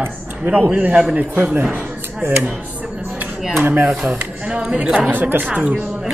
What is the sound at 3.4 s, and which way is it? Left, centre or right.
Speech, centre.